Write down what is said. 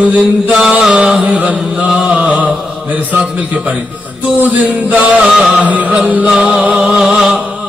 जिंदा है वल्लाह। मेरे साथ मिलके पढ़ें, तू जिंदा है वल्लाह।